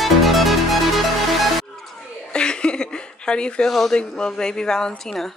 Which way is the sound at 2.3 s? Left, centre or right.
Centre.